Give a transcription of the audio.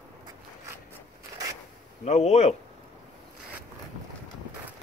No oil.